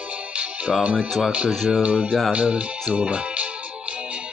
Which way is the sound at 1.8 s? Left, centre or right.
Right.